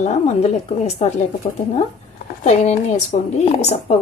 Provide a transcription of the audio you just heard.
మందులు ఎక్కువ వేస్తారు, లేకపోతేనా తగినన్ని వేసుకోండి. ఇవి సప్ప.